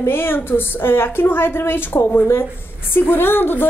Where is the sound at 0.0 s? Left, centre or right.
Left.